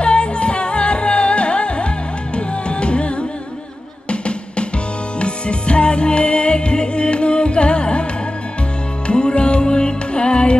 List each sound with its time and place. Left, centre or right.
0.0 s music: left
4.1 s drum: left
5.2 s music: left